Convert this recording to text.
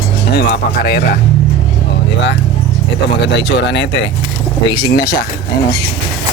Ayun, mga pangkarera. Oh, di ba? Ito maganda itsura nito eh. Racing na siya. Ayun oh.